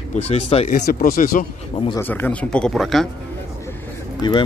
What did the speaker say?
Pues este proceso. Vamos a acercarnos un poco por acá y vemos.